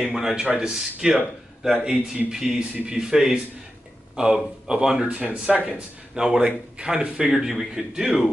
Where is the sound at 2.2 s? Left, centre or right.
Centre.